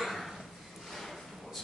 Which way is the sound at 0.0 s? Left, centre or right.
Centre.